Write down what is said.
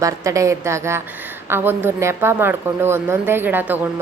Birthday ಇದ್ದಾಗ ಆ ಒಂದು ನೆಪ ಮಾಡಿಕೊಂಡು ಒಂದೊಂದೇ ಗಿಡ ತೊಗೊಂಡು.